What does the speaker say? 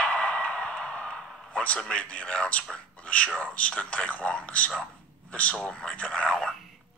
Once they made the announcement of the shows, it didn't take long to sell. They sold in like an hour.